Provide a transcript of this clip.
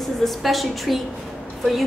This is a special treat for you.